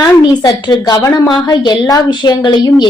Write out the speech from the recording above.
நீ சற்று கவனமாக எல்லா விஷயங்களையும்.